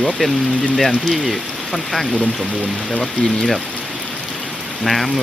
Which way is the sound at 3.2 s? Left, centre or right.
Left.